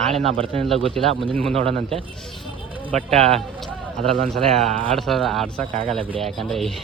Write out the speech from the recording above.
ನಾಳೆ ನಾ ಬರ್ತೀನಿಲ್ಲ ಗೊತ್ತಿಲ್ಲ, ಮುಂದಿನ ಮುಂದೆ ನೋಡೋಣಂತೆ. ಬಟ್ ಅದ್ರಲ್ಲಿ ಒಂದ್ಸಲ ಆಡ್ಸೋಕ್ಕಾಗಲ್ಲ ಬಿಡಿ, ಯಾಕಂದರೆ.